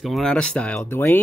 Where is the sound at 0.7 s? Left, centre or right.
Left.